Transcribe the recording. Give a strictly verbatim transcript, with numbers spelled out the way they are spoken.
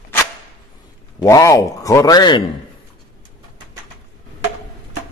Wow, keren.